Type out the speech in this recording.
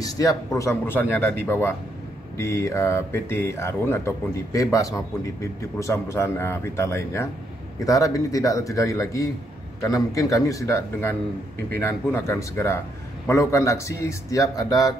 Setiap perusahaan-perusahaan yang ada di bawah di PT Arun ataupun di Pebas maupun di perusahaan-perusahaan vital lainnya, kita harap ini tidak terjadi lagi, karena mungkin kami sudah dengan pimpinan pun akan segera melakukan aksi setiap ada